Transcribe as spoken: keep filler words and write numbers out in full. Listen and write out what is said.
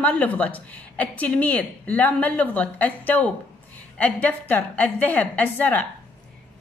ما لفظت. التلميذ، لام ما لفظت. الثوب، الدفتر، الذهب، الزرع.